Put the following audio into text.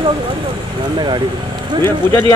गाड़ी। पूजा जी।